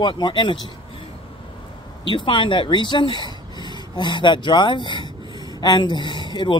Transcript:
Want more energy. You find that reason, that drive, and it will.